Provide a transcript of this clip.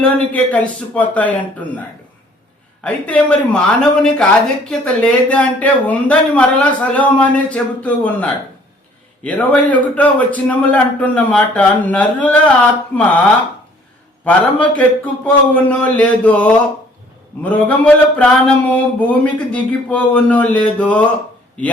లోనికే కలిసిపోతాయి అంటున్నాడు. అయితే మరి మానవునికి ఆధిక్యత లేదా అంటే ఉందని మరలా సొలొమోనే చెబుతూ ఉన్నాడు. 21వ వచనములు అంటున్న మాట, నరుల ఆత్మ పరమకెక్కుపోవునో లేదో, మృగముల ప్రాణము భూమికి దిగిపోవునో లేదో.